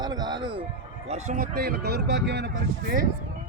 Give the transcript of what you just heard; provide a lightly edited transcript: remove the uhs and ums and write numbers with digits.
కాదు, వర్షం వస్తే ఇలా దౌర్భాగ్యమైన పరిస్థితి.